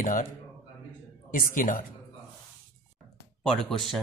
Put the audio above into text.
Skinner. পরের question.